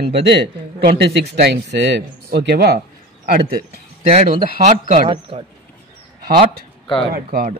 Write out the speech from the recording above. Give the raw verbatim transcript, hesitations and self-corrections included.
என்பது twenty six times. ஓகேவா? அடுத்து தேர்ட் வந்து heart card. Heart card. Card.